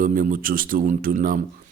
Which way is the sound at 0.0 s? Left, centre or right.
Right.